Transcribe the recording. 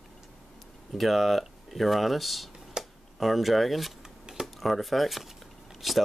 You got Uranus, Arm Dragon, Artifact,